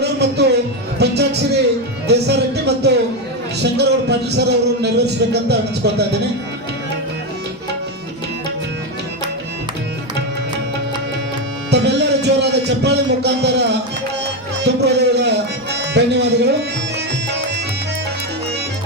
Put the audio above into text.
ಮತ್ತು ಪಂಚಾಕ್ಷರಿ ದೇಸಾರಟ್ಟಿ ಮತ್ತು ಶಂಕರಗೌಡ ಪಾಟೀಲ್ ಸರ್ ಅವರು ನೆರವೇರಿಸಬೇಕಂತ ಅನಿಸ್ಕೊತಾ ಇದ್ದೀನಿ. ತಮ್ಮೆಲ್ಲರ ಜೋರಾದ ಚಪ್ಪಾಳೆ ಮುಖಾಂತರ ತುಂಬ ಹೃದಯದ ಧನ್ಯವಾದಗಳು.